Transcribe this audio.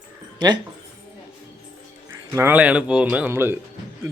നാളെയാണ് പോകുന്നത് നമ്മൾ.